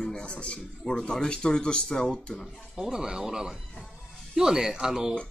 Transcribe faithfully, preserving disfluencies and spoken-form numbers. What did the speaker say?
みんな優しい。俺誰一人として煽ってない。煽らない、煽らない。要はね、あの、